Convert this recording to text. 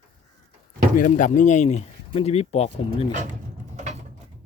เม็ดดำๆ ใหญ่ๆ นี่ มันจะมีปอกหุ้มอยู่นี่